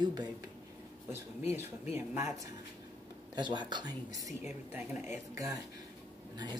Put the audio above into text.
You, baby. What's for me is for me and my time. That's why I claim and see everything and I ask God. And I ask